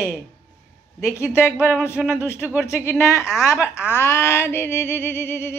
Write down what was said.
দেখি তো একবার আমার সোনা দুষ্টু করছে কি না। আবার আরে রে রে রে রে রে।